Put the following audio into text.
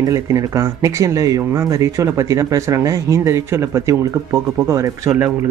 கிண்டல் ஏத்தின்னு இருக்கான். நெக்ஸ்ட் சீன்ல இவங்க அங்க ரிச்சுவலை பத்தி தான் பேசுறாங்க. இந்த ரிச்சுவலை பத்தி உங்களுக்கு போக போக வர எபிசோட்ல உங்களுக்கு.